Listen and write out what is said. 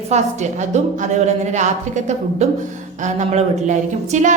Breakfast അതും അതേപോലെ തന്നെ രാത്രിക്കത്തെ ഫുഡും നമ്മളെ വീട്ടിലായിരിക്കും. ചില